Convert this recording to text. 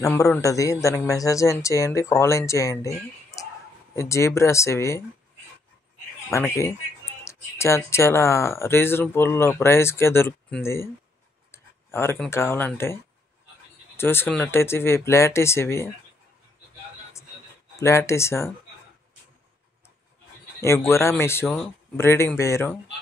Number ఉంటుంది, దానికి message అయినా చేయండి, కాల్ అయినా చేయండి. జీబ్రాస్ ఇవి మనకి చాలా చాలా రీజనబుల్ ప్రైస్కే దొరుకుతుంది. ఎవరికైనా కావాలంటే చూసుకున్నట్టయితే ఇవి ప్లాటీస్, ఇవి ప్లాటీస్, ఈ గురామిస్ బ్రీడింగ్ పేరు.